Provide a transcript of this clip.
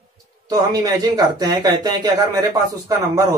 तो हम इमेजिन करते हैं, कहते हैं कि अगर मेरे पास उसका नंबर।